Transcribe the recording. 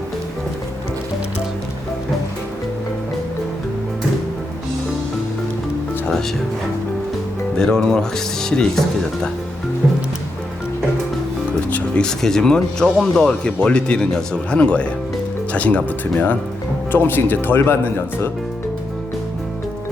잘하셔요. 내려오는 건 확실히 익숙해졌다. 그렇죠. 익숙해지면 조금 더 이렇게 멀리 뛰는 연습을 하는 거예요. 자신감 붙으면 조금씩 이제 덜 받는 연습.